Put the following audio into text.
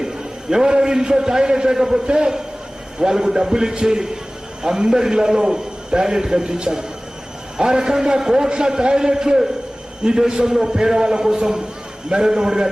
ఎవరెవరి ఇంట్లో టాయిలెట్ లేకపోతే వాళ్ళకు డబ్బులు ఇచ్చి అందరి ఇళ్లలో టాయిలెట్ కట్టించారు. ఆ రకంగా కోట్ల టాయిలెట్లు ఈ దేశంలో పేదవాళ్ళ కోసం నరేంద్ర మోడీ గారు.